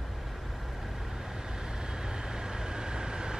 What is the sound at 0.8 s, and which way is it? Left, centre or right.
Vehicle, centre.